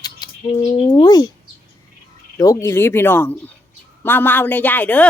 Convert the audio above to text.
โอ้ย ดกอีหลีพี่น้อง มา มาเอาแน่ยายเด้อ